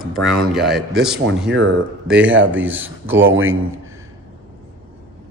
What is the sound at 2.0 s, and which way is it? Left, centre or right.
A man's voice, centre.